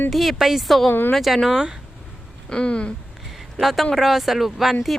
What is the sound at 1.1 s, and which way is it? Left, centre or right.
Speech, centre.